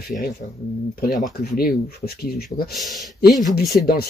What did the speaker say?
Enfin, vous prenez la marque que vous voulez, ou Friskies, ou je sais pas quoi, et vous glissez dans le